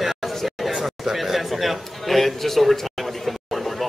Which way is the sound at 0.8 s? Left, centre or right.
Centre.